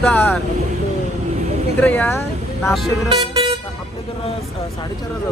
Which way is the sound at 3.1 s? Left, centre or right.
Centre.